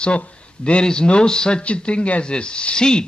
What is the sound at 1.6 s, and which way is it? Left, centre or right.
Speech, left.